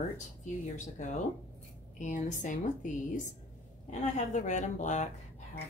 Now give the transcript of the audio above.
A few years ago, and the same with these. And I have the red and black.